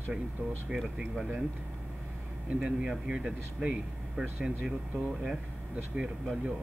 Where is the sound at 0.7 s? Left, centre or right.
Centre.